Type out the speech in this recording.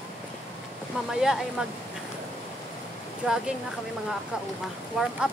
Mamaya ay mag jogging na kami mga kauma. Warm up.